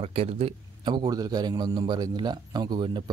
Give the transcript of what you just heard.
മറക്കരുത്. അപ്പോൾ കൂടുതൽ കാര്യങ്ങളൊന്നും പറയുന്നില്ല. നമുക്ക് വീടിന്റെ.